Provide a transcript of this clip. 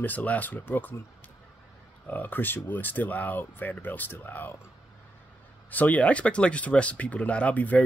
Missed the last one at Brooklyn. Christian Wood still out. Vanderbilt still out. So, yeah, I expect the Lakers to rest some people tonight. I'll be very